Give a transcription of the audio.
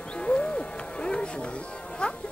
Where is it? Huh?